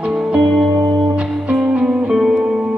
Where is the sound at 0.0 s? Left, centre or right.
Right.